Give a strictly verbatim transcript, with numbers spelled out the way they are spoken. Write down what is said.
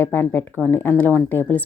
Pan పెట్టుకోండి. అందులో one table.